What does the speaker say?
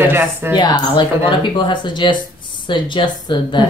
Suggestions. Yeah, like a lot of people have suggested that.